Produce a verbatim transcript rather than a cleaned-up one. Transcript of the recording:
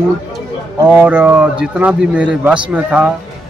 और जितना भी मेरे बस में था।